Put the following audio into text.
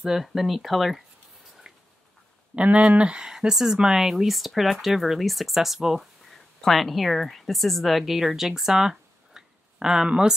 The neat color. And then this is my least productive or least successful plant here. This is the Gator Jigsaw. Most